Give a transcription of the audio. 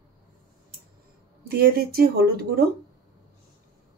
দিয়ে দিচ্ছি হলুদ গুঁড়ো।